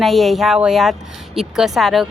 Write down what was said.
नाही आहे ह्या वयात इतकं सारं.